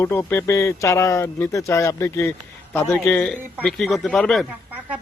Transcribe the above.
ছোট পেঁপে চারা নিতে চায়, আপনি কি তাদেরকে বিক্রি করতে পারবেন? পাকা।